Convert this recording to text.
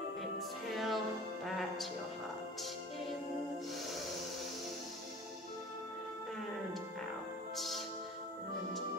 Exhale, back to your heart. In and out. And